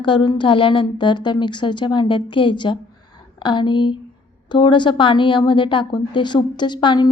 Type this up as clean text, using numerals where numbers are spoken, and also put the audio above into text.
करून झाल्यानंतर त्या मिक्सरच्या भांड्यात घ्यायच्या आणि थोडंसं पाणी यामध्ये टाकून ते सूपचंच पाणी.